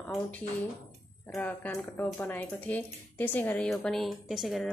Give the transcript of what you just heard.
औँठी र कानको टोप बनाएको थिएँ। त्यसै गरेर यो पनि त्यसै गरेर।